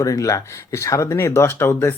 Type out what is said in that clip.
করে নিলা। এই সারাদিনে 10টা অধ্যায়।